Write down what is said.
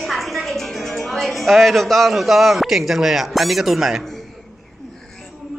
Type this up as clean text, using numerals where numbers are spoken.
ค่ะที่นางเอก เอ้ยถูกต้องถูกต้องเก่งจังเลยอ่ะ อันนี้การ์ตูนใหม่